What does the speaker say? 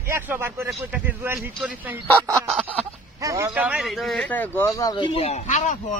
100 বার করে কইতাছি জুয়েল হিট করিস না, হিট করিস না। হ্যাঁ, হিটটা মাইরে দিছে। কি মন খারাপ হয়।